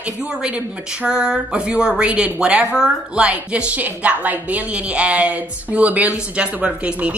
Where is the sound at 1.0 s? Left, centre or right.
Centre.